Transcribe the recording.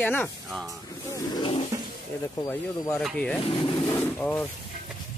है ना? हाँ। ये देखो भाई, ये दोबारा की है। और।